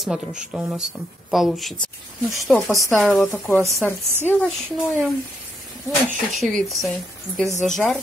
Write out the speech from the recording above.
Смотрим, что у нас там получится. Ну что, поставила такое ассорти овощное. Ну, с чечевицей, без зажарки.